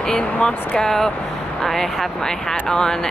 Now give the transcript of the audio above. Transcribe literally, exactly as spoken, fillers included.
In Moscow, I have my hat on.